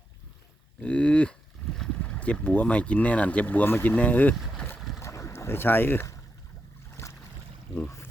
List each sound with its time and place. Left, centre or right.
0.8 s a sound: centre
2.0 s speech: centre
4.9 s boat: left